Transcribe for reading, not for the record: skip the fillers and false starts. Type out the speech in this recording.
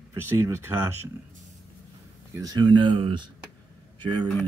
Proceed with caution, because who knows if you're ever going